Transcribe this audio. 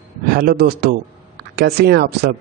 Hello दोस्तों, कैसे हैं आप सब।